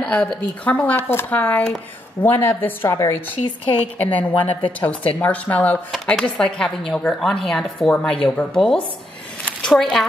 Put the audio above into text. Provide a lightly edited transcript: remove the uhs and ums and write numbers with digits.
Of the caramel apple pie, one of the strawberry cheesecake, and then one of the toasted marshmallow. I just like having yogurt on hand for my yogurt bowls. Troy asked